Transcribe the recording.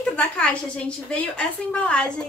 Dentro da caixa, gente, veio essa embalagem.